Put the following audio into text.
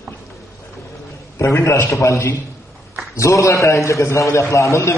प्रवीण राष्ट्रपालजी, जोरदार टाळ्यांच्या गजरामध्ये आपला आनंद.